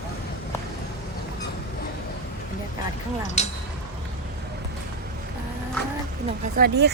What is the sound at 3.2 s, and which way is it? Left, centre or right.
Speech, centre.